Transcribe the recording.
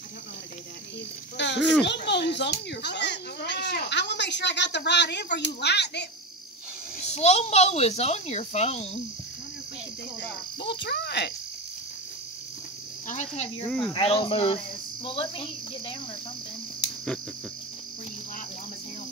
I don't know how to do that. Slow-mo's on your phone. I want to make sure I got the right end for you lighting it. Slow-mo is on your phone. I wonder if we could do that. We'll try it. I have to have your phone. I don't move. Well, let me get down or something. Where you light Mama's hand.